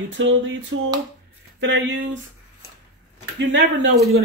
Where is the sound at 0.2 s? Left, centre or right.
Right.